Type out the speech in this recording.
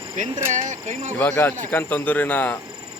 ಬೆಂದ್ರೆ ಕೈ. ಇವಾಗ ಚಿಕನ್ ತಂದೂರಿನ.